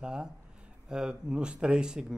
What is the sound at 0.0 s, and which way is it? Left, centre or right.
Speech, centre.